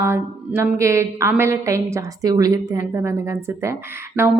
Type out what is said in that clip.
ನಮಗೆ ಆಮೇಲೆ ಟೈಮ್ ಜಾಸ್ತಿ ಉಳಿಯುತ್ತೆ ಅಂತ ನನಗನ್ಸುತ್ತೆ. ನಾವು.